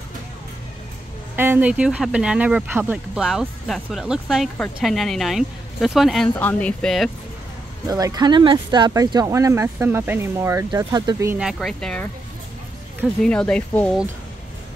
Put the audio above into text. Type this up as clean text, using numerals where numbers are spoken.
And they do have Banana Republic blouse. That's what it looks like for $10.99. This one ends on the 5th. They're like kind of messed up. I don't want to mess them up anymore. It does have the V-neck right there because you know they fold.